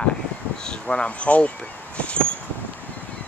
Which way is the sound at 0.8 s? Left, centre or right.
Left.